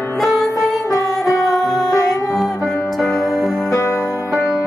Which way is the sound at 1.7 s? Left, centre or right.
Centre.